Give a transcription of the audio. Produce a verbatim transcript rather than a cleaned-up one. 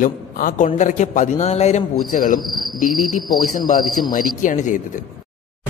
ആ കൊണ്ടിറക്കിയ പതിനാലായിരം പൂച്ചകളും D D T Poisson ബാധിച്ച് മരിക്കുകയാണ് ചെയ്തത്.